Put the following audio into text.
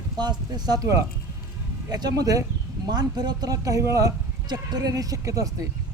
5 ते 7 वेळा. याच्यामध्ये मान फिरवताना काही वेळा चक्कर येण्याची शक्यता असते.